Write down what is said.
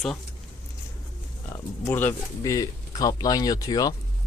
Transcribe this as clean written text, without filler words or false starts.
Burada bir kaplan yatıyor.